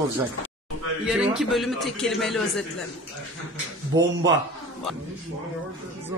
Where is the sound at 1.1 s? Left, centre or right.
Centre.